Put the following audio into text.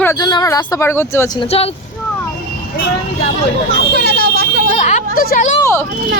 করার জন্য আমরা রাস্তা পার করতে পারছি না। চল, আপ তো চলো।